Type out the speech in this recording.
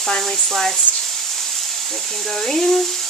Finely sliced. They can go in.